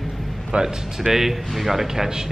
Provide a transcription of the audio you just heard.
But today we gotta catch